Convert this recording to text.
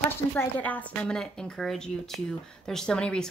Questions that I get asked, and I'm going to encourage you to, there's so many resources.